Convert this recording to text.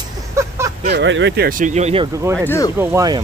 Here, right there. So here, go ahead. You go Y him.